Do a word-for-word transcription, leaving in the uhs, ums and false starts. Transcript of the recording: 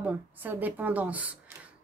bon, sa dépendance.